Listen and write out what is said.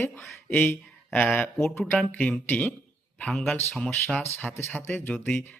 এই ওটুডার্ম ক্রিমটি ফাঙ্গাল সমস্যার সাথে সাথে যদি